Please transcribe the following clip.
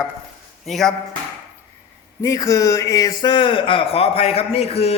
นี่ครับ นี่คือ Acer ขออภัยครับนี่คือ